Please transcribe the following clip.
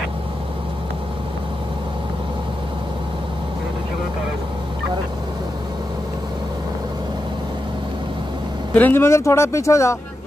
चिरंजीव मंदिर थोड़ा पीछे हो जा।